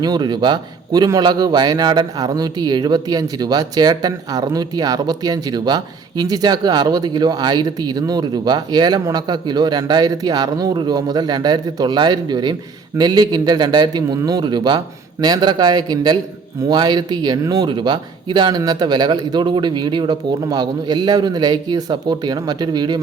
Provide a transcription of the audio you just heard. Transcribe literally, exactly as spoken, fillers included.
അഞ്ഞൂറ് രൂപ, കുരുമുളക് വയനാടൻ അറുന്നൂറ്റി എഴുപത്തിയഞ്ച് രൂപ, ചേട്ടൻ അറുന്നൂറ്റി അറുപത്തിയഞ്ച് രൂപ, ഇഞ്ചിച്ചാക്ക് അറുപത് കിലോ ആയിരത്തി ഇരുന്നൂറ് രൂപ, ഏലം ഉണക്ക കിലോ രണ്ടായിരത്തി അറുന്നൂറ് രൂപ മുതൽ രണ്ടായിരത്തി തൊള്ളായിരം രൂപ വരെയും, നെല്ലി കിൻഡൽ രണ്ടായിരത്തി മുന്നൂറ് രൂപ, നേന്ത്രക്കായ കിൻഡൽ മൂവായിരത്തി എണ്ണൂറ് രൂപ. ഇതാണ് ഇന്നത്തെ വിലകൾ. ഇതോടുകൂടി വീഡിയോ ഇവിടെ പൂർണ്ണമാകുന്നു. എല്ലാവരും ഒന്ന് ലൈക്ക് ചെയ്ത് സപ്പോർട്ട് ചെയ്യണം. മറ്റൊരു വീഡിയോ.